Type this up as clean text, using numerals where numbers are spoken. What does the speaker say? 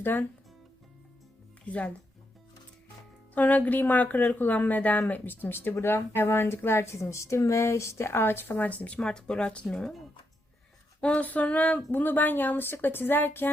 Yüzden güzeldi. Sonra gri markerları kullanmaya devam etmiştim. İşte burada hayvancıklar çizmiştim ve işte ağaç falan çizmiştim. Artık böyle ağaç çizmiyorum ama. Ondan sonra bunu ben yanlışlıkla çizerken